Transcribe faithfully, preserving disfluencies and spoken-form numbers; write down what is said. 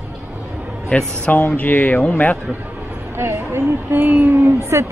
Esses são de um metro? É, ele tem.